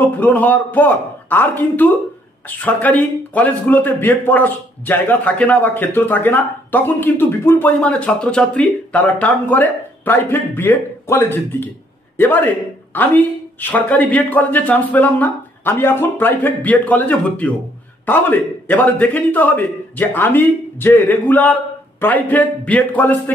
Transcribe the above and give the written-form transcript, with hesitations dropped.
পূরণ হওয়ার পর আর কিন্তু সরকারি কলেজগুলোতে বিএড পড়ার জায়গা থাকে না বা ক্ষেত্র থাকে না। তখন কিন্তু বিপুল পরিমাণে ছাত্রছাত্রী তারা টার্ন করে private B Ed কলেজের দিকে। এবারে আমি সরকারি বিএড কলেজে চান্স পেলাম না, আমি এখন private B Ed কলেজে ভর্তি হব। তাহলে এবারে দেখে নিতে হবে যে আমি যে regular private B Ed college থেকে